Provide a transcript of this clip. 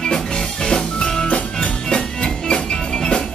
(no speech)